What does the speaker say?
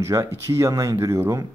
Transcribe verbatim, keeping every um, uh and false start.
ikiyi yanına indiriyorum.